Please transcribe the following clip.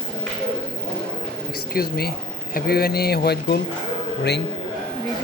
Excuse me, have you any white gold ring?